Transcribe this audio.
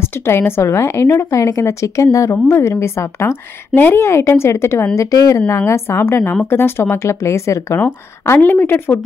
Must ட்ரைன்னு சொல்லுவேன். என்னோட பையனுக்கு இந்த சிக்கன் தான் ரொம்ப விரும்பி சாப்பிட்டான். நிறைய ஐட்டம்ஸ் எடுத்துகிட்டு வந்துட்டே இருந்தாங்க. சாப்பிட நமக்கு தான் ஸ்டொமக்கில் பிளேஸ் இருக்கணும். Unlimited food.